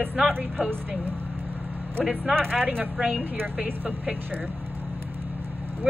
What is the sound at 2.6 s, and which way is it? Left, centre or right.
Speech, right.